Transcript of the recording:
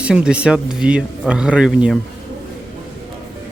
72 гривні.